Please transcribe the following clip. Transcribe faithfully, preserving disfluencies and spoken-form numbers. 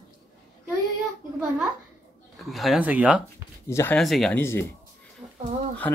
야야야, 이거 봐라. 그게 하얀색이야? 이제 하얀색이 아니지? 어. 하늘.